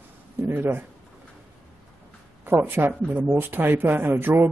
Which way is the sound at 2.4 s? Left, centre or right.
Right.